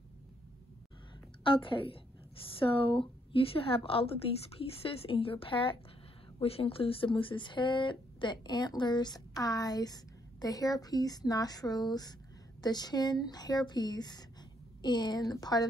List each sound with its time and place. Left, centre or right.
1.4 s a woman's voice: centre